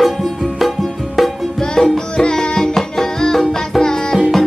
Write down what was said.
Benturan dan hempasan.